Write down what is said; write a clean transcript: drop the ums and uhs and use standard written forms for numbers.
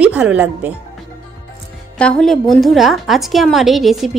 ভালো লাগবে। তাহলে বন্ধুরা, আজকে আমার এই রেসিপি।